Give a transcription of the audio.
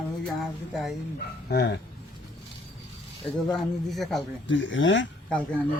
হ্যাঁ। এগুলো আমি দিছে কালকে। হ্যাঁ। কালকে আমি।